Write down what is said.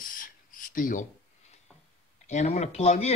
Steel. And I'm going to plug it.